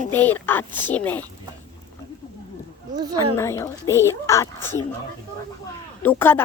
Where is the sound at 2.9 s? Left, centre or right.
Centre.